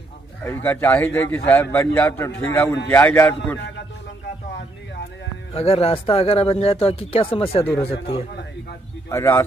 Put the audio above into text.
इनका चाहिए कि साहब बन जाए तो ठीक है, ऊंचाई जाए तो कुछ। अगर रास्ता अगर बन जाए तो आपकी क्या समस्या दूर हो सकती है? और।